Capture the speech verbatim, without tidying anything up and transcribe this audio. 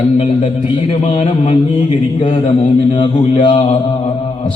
തങ്ങളുടെ തീരുമാനം അംഗീകരിക്കാതെ മോമിനാകൂല.